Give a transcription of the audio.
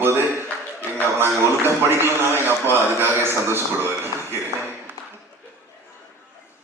போது நாங்கள் ஒழுங்கா படிக்கலனாலும் எங்கள் அப்பா அதுக்காக சந்தோஷப்படுவார்.